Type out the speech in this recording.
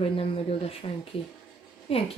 Hogy nem megy oda senki. Milyen.